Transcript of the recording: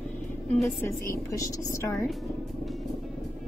And this is a push to start.